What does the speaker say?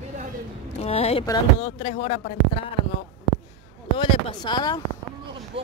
Ay, esperando 2, 3 horas para entrar, ¿no? Luego de pasada.